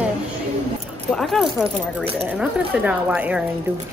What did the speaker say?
Well, I got a frozen margarita, and I'm gonna sit down while Aaron do.